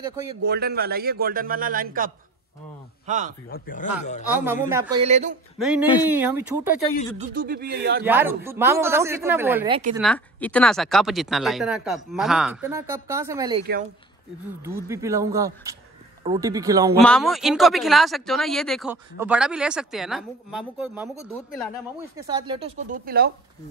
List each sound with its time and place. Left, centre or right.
0.0 s speech: centre
0.4 s speech: right
3.1 s speech: right
3.4 s speech: left
4.6 s speech: centre
5.0 s speech: right
5.6 s speech: centre
7.2 s speech: right
8.0 s speech: centre
9.7 s speech: right
9.9 s speech: centre
14.9 s speech: centre
17.0 s speech: centre
22.1 s speech: centre; by 23.3 s right